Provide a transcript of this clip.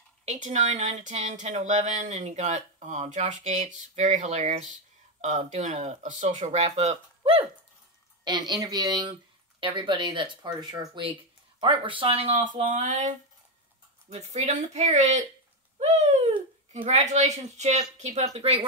8 to 9, 9 to 10, 10 to 11, and you got Josh Gates, very hilarious, doing a social wrap-up. Woo! And interviewing everybody that's part of Shark Week. All right, we're signing off live with Freedom the Parrot. Woo! Congratulations, Chip. Keep up the great work.